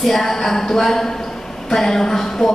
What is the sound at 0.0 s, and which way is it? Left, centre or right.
Speech, centre.